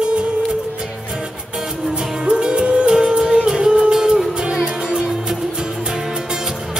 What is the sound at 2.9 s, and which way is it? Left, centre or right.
Music, right.